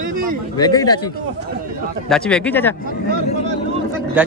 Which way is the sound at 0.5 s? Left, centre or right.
Centre.